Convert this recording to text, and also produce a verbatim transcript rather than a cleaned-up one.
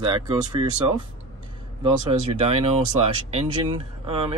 That goes for yourself. It also has your dyno slash engine um,